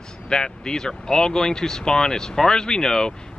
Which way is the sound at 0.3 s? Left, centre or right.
Centre.